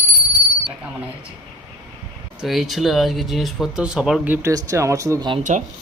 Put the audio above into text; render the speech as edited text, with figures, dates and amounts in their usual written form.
এটা কেমন হয়েছে? তো এই ছিল আজকে জিনিসপত্র, সবার গিফট এসছে, আমার শুধু গামছা।